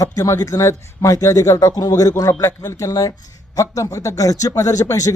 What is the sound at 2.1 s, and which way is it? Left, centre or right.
Speech, left.